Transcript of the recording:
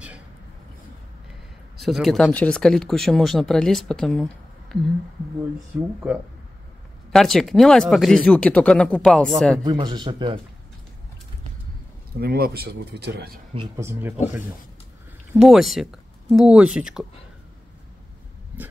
Все-таки там через калитку еще можно пролезть, потому... Босюка. Арчик, не лазь по грязюке, только накупался. Лапы выможешь опять. Он ему лапы сейчас будет вытирать. Уже по земле походил. Босик, Босечка.